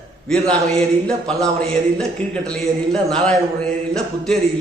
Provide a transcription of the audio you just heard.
வீரராகவன் ஏரி இல்லை, பல்லாவரம் ஏரி இல்லை, கீழ்கட்டளை ஏரி இல்லை, நாராயணபுரம் ஏரி இல்லை, புத்தேரி.